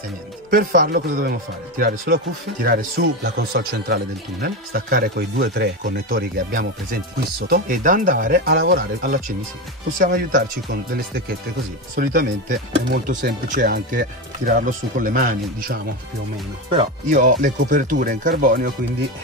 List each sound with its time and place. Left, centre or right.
0.5 s speech: right